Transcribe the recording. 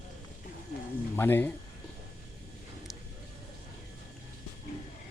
মানে।